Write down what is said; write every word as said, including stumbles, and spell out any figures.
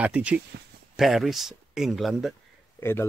Paris, England, e dal